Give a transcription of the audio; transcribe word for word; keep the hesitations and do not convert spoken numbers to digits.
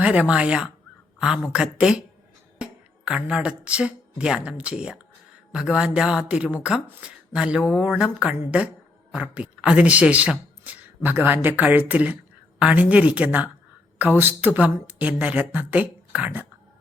മനോഹരമായ ആ മുഖത്തെ കണ്ണടച്ച് ധ്യാനം ചെയ്യുക. ഭഗവാന്റെ ആ തിരുമുഖം നല്ലോണം കണ്ട് ഉറപ്പി. അതിനുശേഷം ഭഗവാന്റെ കഴുത്തിൽ അണിഞ്ഞിരിക്കുന്ന കൗസ്തുഭം എന്ന രത്നത്തെ കാണുക.